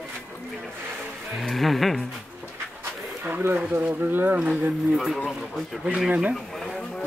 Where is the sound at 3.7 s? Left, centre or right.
Right.